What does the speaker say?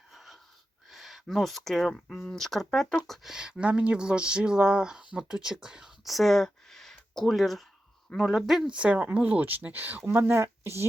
Носки шкарпеток. Вона мені вложила моточок. Це колір 01, це молочний. У мене є.